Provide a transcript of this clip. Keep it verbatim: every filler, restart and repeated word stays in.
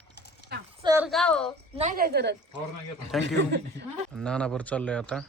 Sir का हो नाही काय करत. Thank you. नानाभर चाललंय आता.